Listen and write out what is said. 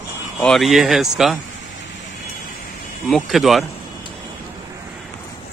और ये है इसका मुख्य द्वार।